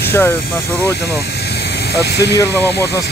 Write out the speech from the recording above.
Защищают нашу родину от всемирного, можно